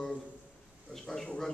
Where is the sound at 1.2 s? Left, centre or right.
Centre.